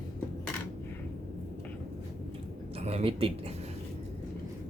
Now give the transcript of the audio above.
ทำไมไม่ติด